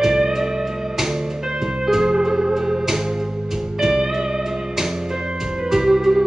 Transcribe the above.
(no speech)